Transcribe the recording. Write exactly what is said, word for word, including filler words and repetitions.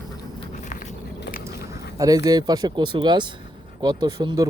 আর এই যে এই পাশে কচু গাছ, কত সুন্দর।